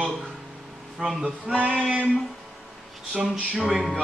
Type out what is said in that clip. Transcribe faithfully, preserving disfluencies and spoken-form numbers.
From the flame, some chewing gum.